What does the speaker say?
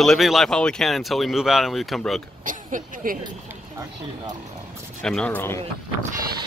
Living life all we can until we move out and we become broke. Actually, you're not wrong. I'm not wrong.